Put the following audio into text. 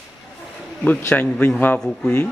Bức tranh Vinh Hoa Phú Quý.